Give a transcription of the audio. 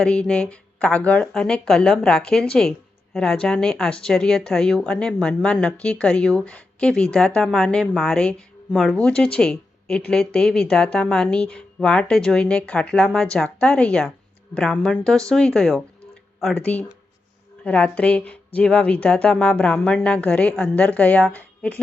કરીને કાગળ અને કલમ રાખેલ છે. રાજાને આશ્ચર્ય થયું અને મનમાં નક્કી કર્યું કે વિધાતામાને મારે મળવું જ છે. એટલે તે વિધાતામાની વાટ જોઈને ખાટલામાં જાગતા રહ્યા. બ્રાહ્મણ તો સૂઈ ગયો. અડધી રાત્રે જેવા વિધાતામા બ્રાહ્મણના ઘરે અંદર ગયા એટલે.